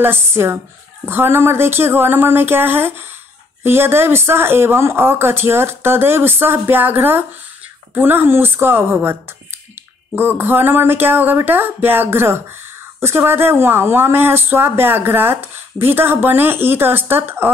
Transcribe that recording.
आलस्य। घ नंबर देखिए, घ नंबर में क्या है? यदैव सह एवं अकथयत तदैव सह व्याघ्र पुनः मूषक अभवत। घ नंबर में क्या होगा बेटा? व्याघ्र। उसके बाद है वहाँ, वहाँ में है स्वा व्याघ्रात भीतः बने इत अस्तत।